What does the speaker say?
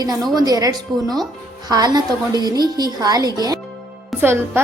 ನಾನು ಒಂದು 2 ಸ್ಪೂನು ಹಾಲನ್ನ ತಗೊಂಡಿದ್ದೀನಿ. ಈ ಹಾಲಿಗೆ ಸ್ವಲ್ಪ